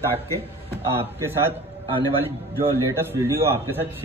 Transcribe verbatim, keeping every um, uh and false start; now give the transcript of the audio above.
ताकि आपके साथ आने वाली जो लेटेस्ट वीडियो आपके साथ।